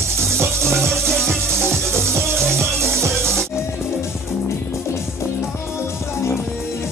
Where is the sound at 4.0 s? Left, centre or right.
Left.